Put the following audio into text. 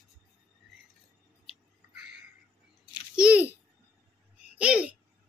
E.